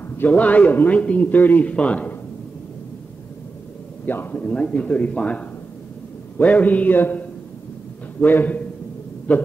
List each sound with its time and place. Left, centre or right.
0.3 s a man's voice: centre
4.0 s a man's voice: left